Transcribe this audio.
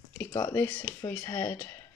He got this for his head.